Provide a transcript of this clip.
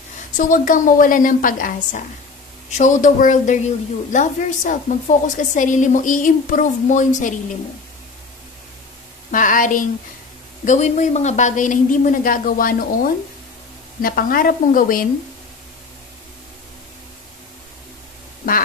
So, huwag kang mawala ng pag-asa. Show the world the real you. Love yourself. Mag-focus ka sa sarili mo. I-improve mo yung sarili mo. Maaring gawin mo yung mga bagay na hindi mo nagagawa noon, na pangarap mong gawin.